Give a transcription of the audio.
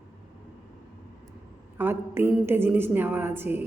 আমার তিনটে জিনিস নেওয়ার আছে।